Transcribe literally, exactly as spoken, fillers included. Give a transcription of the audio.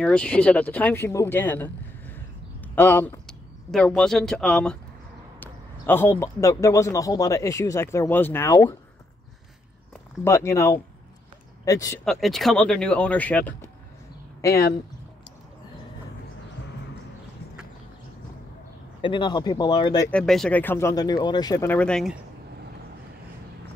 Years. She said at the time she moved in, um, there wasn't, um, a whole, there wasn't a whole lot of issues like there was now. But, you know, it's, uh, it's come under new ownership, and, and you know how people are, they, it basically comes under new ownership and everything.